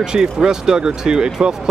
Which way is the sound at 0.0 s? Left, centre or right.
Centre.